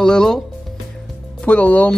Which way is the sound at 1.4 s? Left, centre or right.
Left.